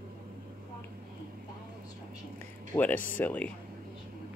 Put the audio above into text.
What a silly.